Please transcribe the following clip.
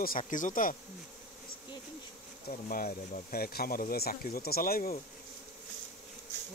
সাক্ষী জুতা? তোর মায়ের বাপ, হ্যাঁ খামারে যায় সাক্ষী জুতা চালাইবো।